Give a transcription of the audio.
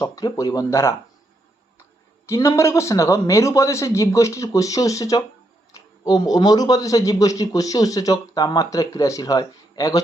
সক্রিয় পরিবহন দ্বারা। 3 নম্বরের কোশ্চেন দেখো, মেরু প্রদেশের জীবগোষ্ঠীর কোষীয় উৎসেচক ও মরু প্রদেশের জীবগোষ্ঠীর কোষীয় উৎসেচক তাপমাত্রায় ক্রিয়াশীল হয়। এক।